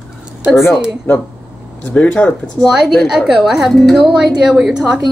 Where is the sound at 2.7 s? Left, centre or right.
Centre.